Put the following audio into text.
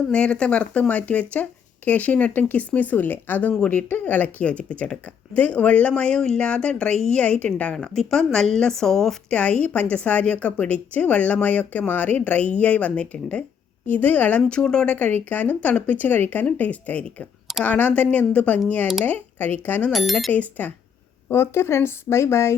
നേരത്തെ വറുത്ത് മാറ്റി വെച്ച കാഷ്യൂനട്ടും കിസ്മിസും ഇല്ലേ, അതും കൂടിയിട്ട് ഇളക്കി യോജിപ്പിച്ചെടുക്കാം. ഇത് വെള്ളമയം ഇല്ലാതെ ഡ്രൈ ആയിട്ടുണ്ടാകണം. ഇതിപ്പം നല്ല സോഫ്റ്റായി പഞ്ചസാരയൊക്കെ പിടിച്ച് വെള്ളമയമൊക്കെ മാറി ഡ്രൈ ആയി വന്നിട്ടുണ്ട്. ഇത് ഇളം ചൂടോടെ കഴിക്കാനും തണുപ്പിച്ച് കഴിക്കാനും ടേസ്റ്റായിരിക്കും. കാണാൻ തന്നെ എന്ത് ഭംഗിയല്ലേ, കഴിക്കാനും നല്ല ടേസ്റ്റാണ്. Okay friends, bye bye.